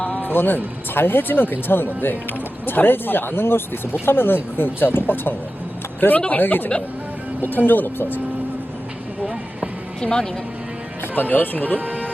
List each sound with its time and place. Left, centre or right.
0.2 s speech: left
6.1 s speech: left
10.0 s speech: centre
11.1 s speech: left
11.8 s music: right